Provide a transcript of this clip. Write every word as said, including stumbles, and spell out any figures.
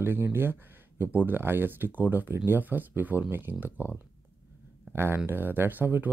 India, you put the I S D code of India first before making the call. And uh, that's how it works.